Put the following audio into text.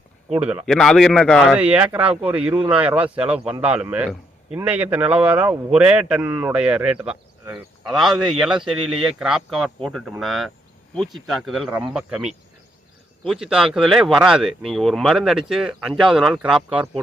கூடுதலாக. என்ன அது என்ன? அது ஏக்கராவுக்கு ஒரு 20,000 ரூபா செலவு வந்தாலுமே இன்னைக்கு நிலவரம் ஒரே டன்னுடைய ரேட்டு தான். அதாவது இலை செடியிலேயே கிராப் கவர் போட்டுட்டோம்னா பூச்சி தாக்குதல் ரொம்ப கம்மி, பூச்சி தாக்குதலே வராது. நீங்கள் ஒரு மருந்து அடித்து 5வது நாள் கிராப் கவர்.